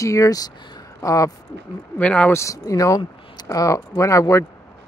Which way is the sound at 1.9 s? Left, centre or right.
Centre.